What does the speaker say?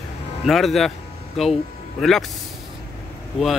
النهارده جو relax.